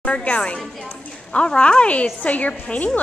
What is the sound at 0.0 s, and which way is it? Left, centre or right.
Speech, left.